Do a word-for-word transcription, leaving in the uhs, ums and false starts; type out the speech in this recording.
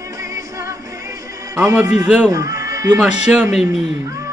Há uma visão e uma chama em mim.